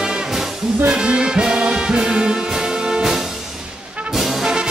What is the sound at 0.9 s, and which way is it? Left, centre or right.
Brass instrument, right.